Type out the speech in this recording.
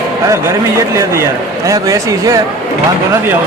અરે ગરમી જેટલી હતી યાર. અહીંયા તો એસી છે, વાંધો નથી આવતો.